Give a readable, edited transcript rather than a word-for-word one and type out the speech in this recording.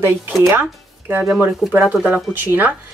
Da Ikea, che abbiamo recuperato dalla cucina.